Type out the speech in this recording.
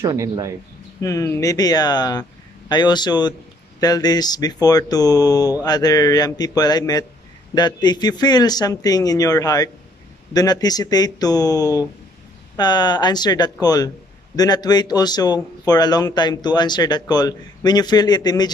In life? Maybe I also tell this before to other young people I met that if you feel something in your heart, do not hesitate to answer that call. Do not wait also for a long time to answer that call. When you feel it immediately,